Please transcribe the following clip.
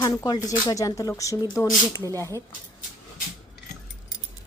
छान क्वालिटीचे गजांत लक्ष्मी दोन घेतलेले आहेत.